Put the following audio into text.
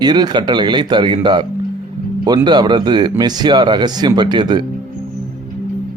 இரு கட்டளைகளை தருகின்றார். ஒன்று அவரது மெஸ்ஸியா ரகசியம் பற்றியது.